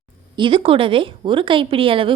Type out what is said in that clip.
இது கூடவே ஒரு கைப்பிடி அளவு.